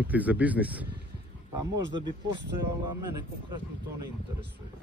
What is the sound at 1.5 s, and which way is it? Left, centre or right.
Speech, centre.